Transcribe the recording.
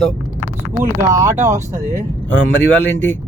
స్కూల్కి ఆటో వస్తుంది. మరి ఇవాళ ఏంటి?